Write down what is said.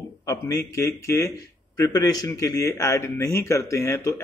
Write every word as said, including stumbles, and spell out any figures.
अपनी केक के प्रिपरेशन के लिए ऐड नहीं करते हैं तो।